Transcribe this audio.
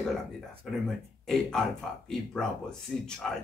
합니다. 그러면 A 알파, B 브라보, C 찰리.